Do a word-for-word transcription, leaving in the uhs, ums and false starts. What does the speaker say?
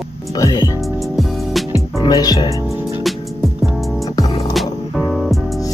But make sure I come off.